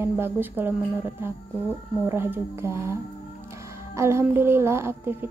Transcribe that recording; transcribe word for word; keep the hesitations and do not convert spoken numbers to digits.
Bagus kalau menurut aku, murah juga. Alhamdulillah aktivitas.